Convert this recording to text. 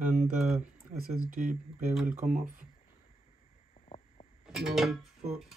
And the SSD bay will come off. Now we'll put